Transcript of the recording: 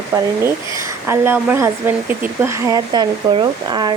পারিনি। আল্লাহ আমার হাজব্যান্ডকে দীর্ঘ হায়াত দান করুক। আর।